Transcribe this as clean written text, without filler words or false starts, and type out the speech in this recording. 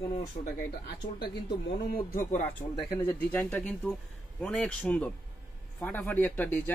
1500 টাকা। এটা আঁচলটা কিন্তু মনোমুগ্ধকর আঁচল। দেখেন এই যে ডিজাইনটা কিন্তু অনেক সুন্দর, ফাটাফাটি একটা ডিজাইন।